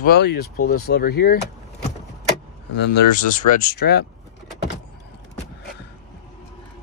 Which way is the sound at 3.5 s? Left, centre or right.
Left.